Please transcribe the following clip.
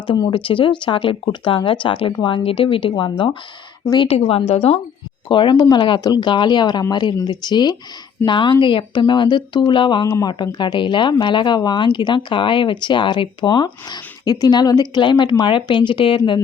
முடிச்சுட்டு சாக்லேட் கொடுத்தாங்க. சாக்லேட் வாங்கிட்டு வீட்டுக்கு வந்தோம். வீட்டுக்கு வந்ததும் குழம்பு மிளகாத்தூள் காலியாகிற மாதிரி இருந்துச்சு. நாங்கள் எப்போயுமே வந்து தூளாக வாங்க மாட்டோம் கடையில். மிளகா வாங்கி தான் காய வச்சு அரைப்போம். இத்தனை நாள் வந்து கிளைமேட் மழை பெஞ்சிட்டே இருந்தது.